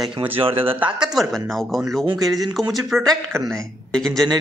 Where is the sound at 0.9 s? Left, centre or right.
Centre.